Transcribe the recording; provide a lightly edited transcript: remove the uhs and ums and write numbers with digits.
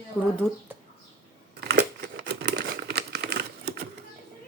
গুঁড়ো দুধ।